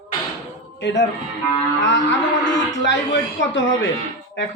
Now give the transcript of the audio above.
এটার আনুমানিক live weight কত হবে এখন?